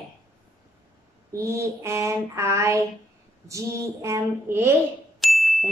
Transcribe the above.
E-N-I-G-M-A.